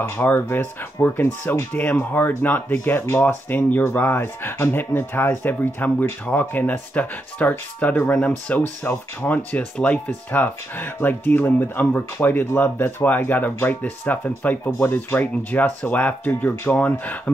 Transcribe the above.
Harvest, working so damn hard not to get lost in your eyes. I'm hypnotized every time we're talking. I start stuttering. I'm so self-conscious. Life is tough, like dealing with unrequited love. That's why I gotta write this stuff and fight for what is right and just. So after you're gone, I'm